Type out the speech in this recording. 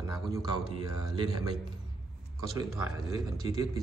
Nào có nhu cầu thì liên hệ mình, có số điện thoại ở dưới phần chi tiết video.